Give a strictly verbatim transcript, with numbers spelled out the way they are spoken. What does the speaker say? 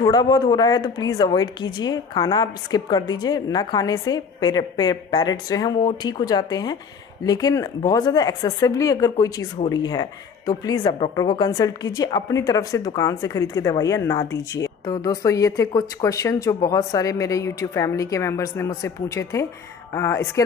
थोड़ा बहुत हो रहा है तो प्लीज़ अवॉइड कीजिए, खाना आप स्किप कर दीजिए। ना खाने से पैरेट्स जो हैं वो ठीक हो जाते हैं, लेकिन बहुत ज़्यादा एक्सेसिवली अगर कोई चीज़ हो रही है तो प्लीज़ आप डॉक्टर को कंसल्ट कीजिए, अपनी तरफ से दुकान से ख़रीद के दवाइयाँ ना दीजिए। तो दोस्तों ये थे कुछ क्वेश्चन जो बहुत सारे मेरे यूट्यूब फैमिली के मेंबर्स ने मुझसे पूछे थे। आ, इसके।